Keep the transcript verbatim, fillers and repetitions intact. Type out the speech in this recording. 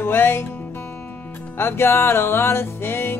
Way. I've got a lot of things.